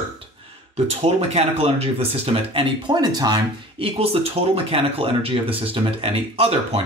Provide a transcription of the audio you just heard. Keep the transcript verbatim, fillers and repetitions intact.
The total mechanical energy of the system at any point in time equals the total mechanical energy of the system at any other point.